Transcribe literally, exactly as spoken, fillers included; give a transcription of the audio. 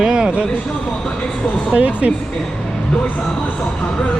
เนี่ย National Motor Expo ไซส์สิบ โดยสามารถสอบถามรายละ